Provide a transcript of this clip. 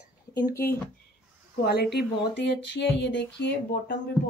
इनकी क्वालिटी बहुत ही अच्छी है। ये देखिए बॉटम भी।